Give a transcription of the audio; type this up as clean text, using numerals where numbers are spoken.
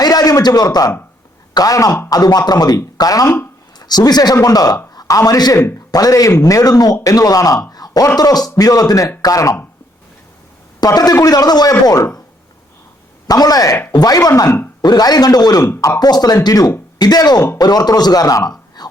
വൈരാഗ്യം വെച്ച് പുലർത്താൻ കാരണം അത് മാത്രം മതി. കാരണം സുവിശേഷം കൊണ്ട് ആ മനുഷ്യൻ പലരെയും നേടുന്നു എന്നുള്ളതാണ് ഓർത്തഡോക്സ് വിരോധത്തിന് കാരണം. പട്ടത്തിൽ കൂടി നടന്നു പോയപ്പോൾ നമ്മുടെ വൈവണ്ണൻ ഒരു കാര്യം കണ്ടുപോലും. അപ്പോസ്തലൻ ടിനു, ഇദ്ദേഹവും ഒരു ഓർത്തഡോക്സുകാരനാണ്.